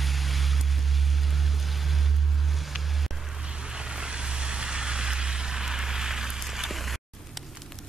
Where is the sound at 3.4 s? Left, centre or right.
Right.